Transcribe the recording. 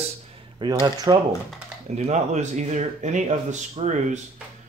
Or you'll have trouble. And do not lose any of the screws.